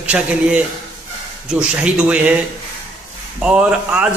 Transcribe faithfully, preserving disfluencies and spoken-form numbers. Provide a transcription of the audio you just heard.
रक्षा के लिए जो शहीद हुए हैं। और आज।